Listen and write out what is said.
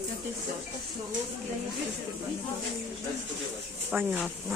Понятно.